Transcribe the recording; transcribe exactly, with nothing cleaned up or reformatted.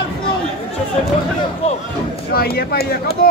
Aí é pra aí, acabou.